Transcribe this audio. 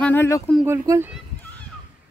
Ana loqum gölgöl.